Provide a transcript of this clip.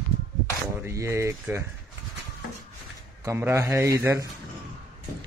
और ये एक कमरा है इधर।